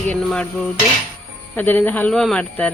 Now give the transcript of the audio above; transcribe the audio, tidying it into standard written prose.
ಮಾಡ್ಬೋದು. ಅದರಿಂದ ಹಲ್ವಾ ಮಾಡ್ತಾರೆ.